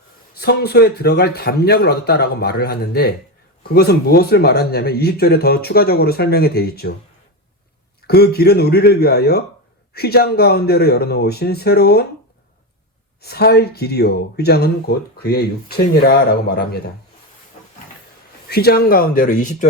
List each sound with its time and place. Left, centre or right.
0.3 s speech: left
8.0 s speech: left
13.2 s speech: left
18.4 s speech: left